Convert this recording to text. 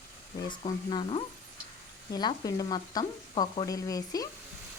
వేసుకుంటున్నాను. ఇలా పిండి మొత్తం పకోడీలు వేసి.